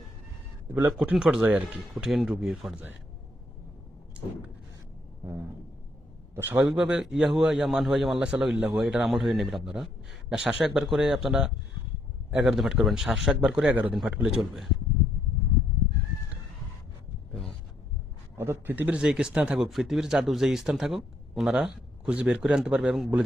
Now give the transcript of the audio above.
এগুলো কঠিন পর্যায়ে আর কি, কঠিন রোগীর পর্যায়ে। তো স্বাভাবিকভাবে ইয়া হুয়া ইয়া মান হুয়া ইয়া মাল্লাহ সাল্লাহ ইল্লা হুয়া, এটার আমল হয়ে নেবেন আপনারা। না 700 একবার করে আপনারা 11 দিন পাঠ করবেন, 700 একবার করে 11 দিন পাঠ করলে চলবে। তো অর্থাৎ পৃথিবীর যে স্থান থাকুক, পৃথিবীর জাদু যেই স্থান থাকুক, ওনারা খুঁজে বের করে আনতে পারবে এবং বলে।